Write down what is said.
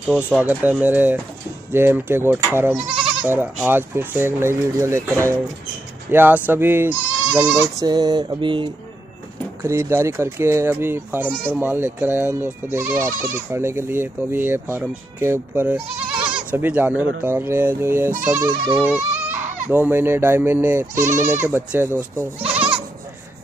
तो स्वागत है मेरे JMK goat farm पर। आज फिर से एक नई वीडियो लेकर आया हूँ। ये आज सभी जंगल से अभी ख़रीदारी करके अभी फार्म पर माल लेकर आया हूँ दोस्तों। देखो आपको दिखाने के लिए। तो अभी ये फार्म के ऊपर सभी जानवर उतार रहे हैं, जो ये सब दो महीने, 2.5 महीने, 3 महीने के बच्चे हैं दोस्तों।